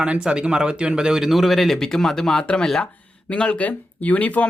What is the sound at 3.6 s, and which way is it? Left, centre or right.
Speech, left.